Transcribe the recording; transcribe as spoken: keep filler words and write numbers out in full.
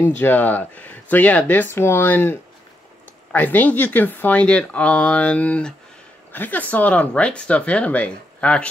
Ninja. So yeah, this one, I think you can find it on, I think I saw it on Right Stuff Anime, actually.